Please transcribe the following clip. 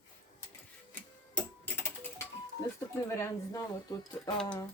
Наступний варіант знову тут.